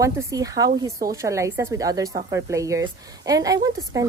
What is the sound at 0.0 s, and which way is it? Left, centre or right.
Speech, centre.